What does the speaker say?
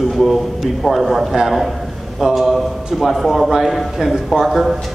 Who will be part of our panel. To my far right, Candace Parker.